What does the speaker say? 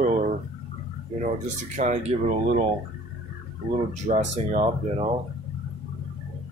Or, you know, just to kind of give it a little dressing up, you know.